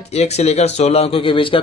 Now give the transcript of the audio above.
1 से लेकर 16 अंकों के बीच का।